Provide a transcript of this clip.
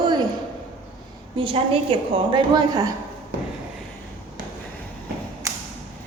ย มีชั้นนี้เก็บของได้ด้วยค่ะ